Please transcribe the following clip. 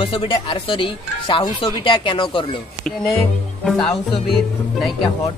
ছবিটা আর সরি সাহু ছবিটা কেন করলো? এখানে সাহু ছবির নায়িকা হট।